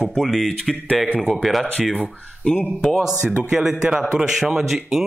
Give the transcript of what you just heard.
Político e técnico operativo, em posse do que a literatura chama de